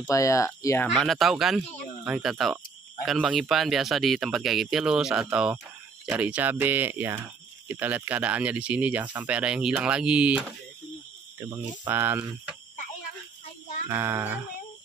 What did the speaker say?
Supaya ya mana tahu kan? Mana kita tahu. Kan Bang Ipan biasa di tempat kayak gitu terus atau cari cabe ya. Kita lihat keadaannya di sini, jangan sampai ada yang hilang lagi. Itu Bang Ipan. Nah.